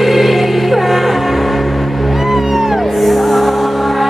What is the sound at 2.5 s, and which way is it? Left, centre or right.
Music, centre.